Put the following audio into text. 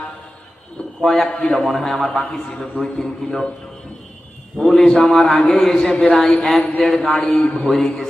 কয়েক কিলো মনে হয় আমার বাকি ছিল, 2-3 কিলো। পুলিশ আমার আগে এসে প্রায় 1-1.5 গাড়ি ভরে গেছে।